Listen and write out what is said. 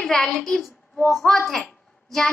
Relatives बहुत हैं। यानी।